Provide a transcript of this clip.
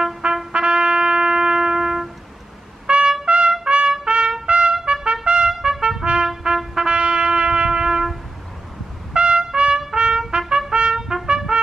(no speech)